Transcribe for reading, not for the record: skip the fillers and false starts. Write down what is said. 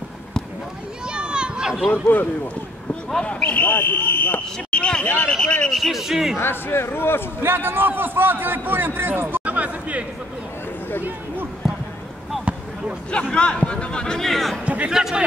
Și. Бля, да nu a fost fault, el îi punem, trebuie să... Давай, забей, потом.